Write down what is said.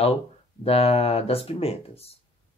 das pimentas.